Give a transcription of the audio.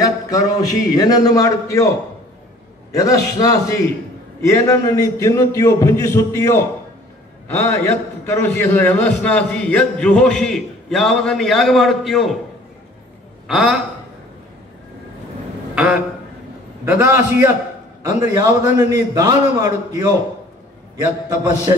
ಯತ್ ಕರೋಷಿ ಏನನ್ನು ಮಾಡುತ್ತೀಯೋ, ಯದಶ್ನಾಸಿ ಏನನ್ನು ನೀ ತಿನ್ನುತ್ತೀಯೋ ಭುಂಜಿಸುತ್ತೀಯೋ, ಯತ್ ಕರೋಷಿ ಯದಶ್ನಾಸಿ ಯದ್ ಜುಹೋಷಿ ಯಾವುದನ್ನು ಯಾಗ ಮಾಡುತ್ತೀಯೋ, ದದಾಸಿ ಯತ್ ಅಂದರೆ ಯಾವುದನ್ನು ನೀ ದಾನ ಮಾಡುತ್ತೀಯೋ, ಯತ್ ತಪಸ್ಯ.